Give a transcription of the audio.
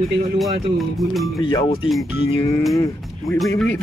Tengok luar tu gunung tu. Ya Allah, tingginya. Wait, wait, wait.